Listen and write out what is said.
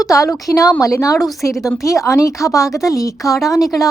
ತಾಲೂಕಿನ ಮಲೆನಾಡು ಸೇರಿದಂತೆ ಅನೇಕ ಭಾಗದಲ್ಲಿ ಕಾಡಾನೆಗಳ